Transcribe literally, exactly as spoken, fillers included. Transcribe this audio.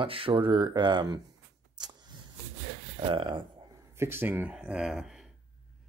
Much shorter um, uh, fixing uh,